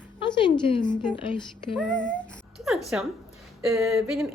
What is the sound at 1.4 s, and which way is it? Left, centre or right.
A woman's voice, centre.